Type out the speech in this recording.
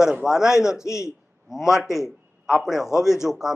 કરવાનાય નથી. માટે આપણે હવે જો કામ